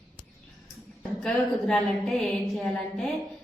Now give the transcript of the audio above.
చక్కగా కుదరాలంటే ఏం చేయాలంటే,